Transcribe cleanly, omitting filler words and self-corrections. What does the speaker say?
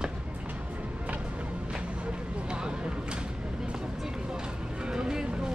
여기도.